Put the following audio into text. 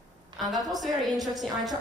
And that was very interesting.